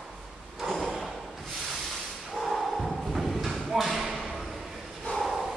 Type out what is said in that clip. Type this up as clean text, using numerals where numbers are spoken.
1.